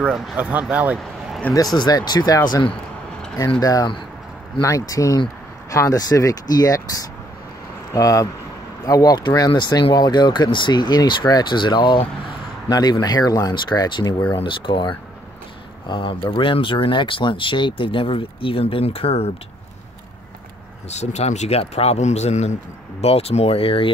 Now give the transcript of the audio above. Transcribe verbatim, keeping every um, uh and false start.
Of Hunt Valley, and this is that two thousand nineteen Honda Civic E X. Uh, I walked around this thing a while ago, couldn't see any scratches at all, not even a hairline scratch anywhere on this car. Uh, the rims are in excellent shape. They've never even been curbed. Sometimes you got problems in the Baltimore area.